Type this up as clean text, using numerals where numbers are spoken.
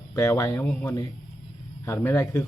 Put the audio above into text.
แปลไวนะงวดนี้ ขาดไม่ได้คือ